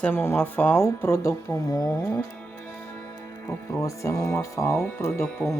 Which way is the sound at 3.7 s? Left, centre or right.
Left.